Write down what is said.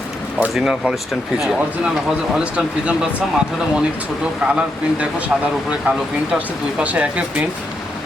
Original Holstein Friesian. Original Holstein Friesian বাচ্চা, মাথাটা অনেক ছোট, কালার প্রিন্ট দেখো, সাদার উপরে কালো প্রিন্ট আসছে, দুই পাশে একই প্রিন্ট।